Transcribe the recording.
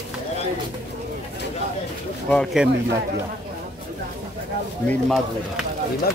Olha que é milho aqui, ó. Milho maduro.